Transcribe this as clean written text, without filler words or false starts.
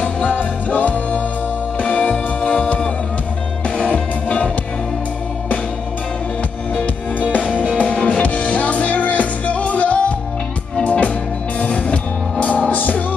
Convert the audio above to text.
My door. Now there is no love.